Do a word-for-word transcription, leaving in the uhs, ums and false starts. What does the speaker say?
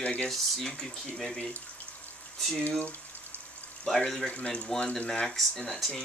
I guess you could keep maybe two, but I really recommend one, the max in that tank.